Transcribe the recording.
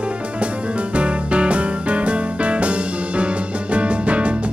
(no speech)